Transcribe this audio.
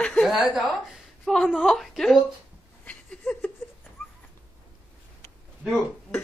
Hva heter det? Faen hake. Åt. Du.